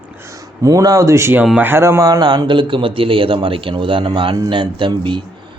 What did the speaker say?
மூணாவது விஷயம், மஹரமான ஆண்களுக்கு மத்தியில் எதை மறைக்கணும்? உதாரணமாக அண்ணன், தம்பி.